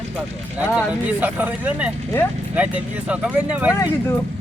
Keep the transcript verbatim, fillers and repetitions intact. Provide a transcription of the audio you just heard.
રાતે બીસો ખબર છે ને? હે? રાતે બીસો ખબર ને ભાઈ? કોણે કીધું?